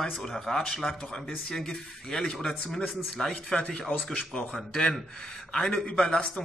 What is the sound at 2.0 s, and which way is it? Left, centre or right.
Speech, left.